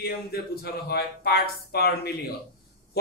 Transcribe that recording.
দিয়ে বোঝানো হয়, parts per million.